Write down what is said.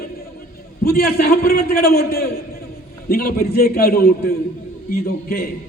പുതിയ സഹപ്രവർത്തകരുടെ വോട്ട്, നിങ്ങളെ പരിചയക്കാരുടെ വോട്ട്, ഇതൊക്കെ.